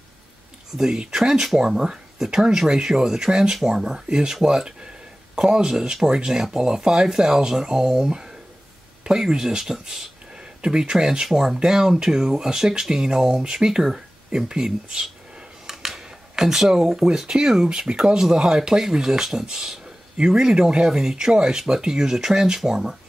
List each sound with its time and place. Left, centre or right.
0.7 s speech: centre